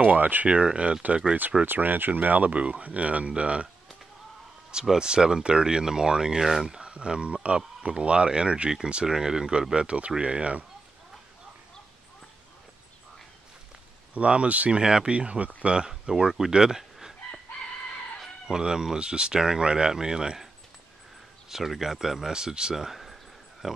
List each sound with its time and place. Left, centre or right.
0.0 s speech: right
0.5 s speech: right
1.7 s speech: right
4.8 s speech: centre
14.1 s speech: right
14.8 s speech: centre
18.5 s speech: centre
21.5 s speech: centre